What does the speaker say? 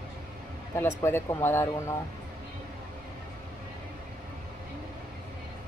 Estas las puede acomodar uno.